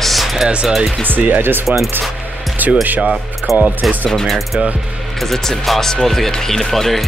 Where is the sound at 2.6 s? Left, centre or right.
Right.